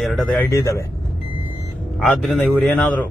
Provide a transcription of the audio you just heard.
ಎರಡು ಐಡಿ ಇದ್ದಾವೆ. ಆದ್ರಿಂದ ಇವ್ರೇನಾದರೂ.